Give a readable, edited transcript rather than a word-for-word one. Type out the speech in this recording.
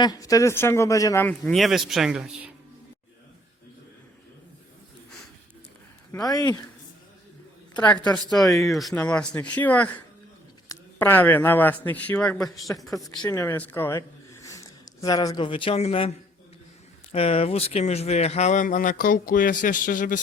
Wtedy sprzęgło będzie nam nie wysprzęglać. No i traktor stoi już na własnych siłach. Prawie na własnych siłach, bo jeszcze pod skrzynią jest kołek. Zaraz go wyciągnę. Wózkiem już wyjechałem, a na kołku jest jeszcze, żeby